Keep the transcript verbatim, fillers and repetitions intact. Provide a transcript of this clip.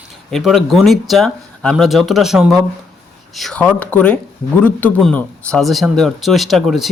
এরপরে গণিতটা আমরা যতটা সম্ভব শর্ট করে গুরুত্বপূর্ণ সাজেশান দেওয়ার চেষ্টা করেছি।